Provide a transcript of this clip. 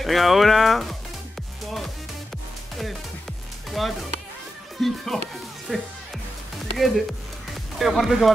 Venga, una. 2, 3, 4, 5, 6, 7.